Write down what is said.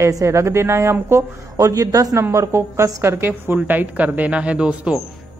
ऐसे रख देना है हमको और ये 10 नंबर को कस करके फुल टाइट कर देना है दोस्तों।